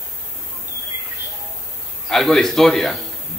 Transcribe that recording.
Algo de historia.